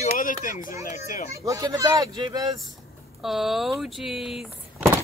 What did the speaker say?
Few other things in there too. Look in the bag, Jabez. Oh, jeez.